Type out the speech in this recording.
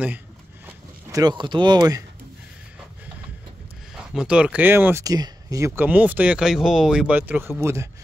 Трьохкотловий. Мотор КМовський, гібка муфта, яка й голову їбать трохи буде.